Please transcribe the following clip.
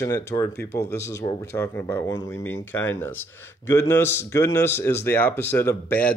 Toward people. This is what we're talking about when we mean kindness. Goodness is the opposite of bad.